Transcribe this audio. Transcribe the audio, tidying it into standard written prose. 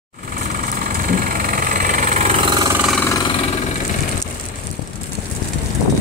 (no speech)